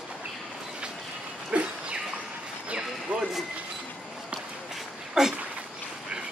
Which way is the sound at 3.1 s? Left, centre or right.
Right.